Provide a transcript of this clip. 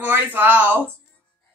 Voice, wow.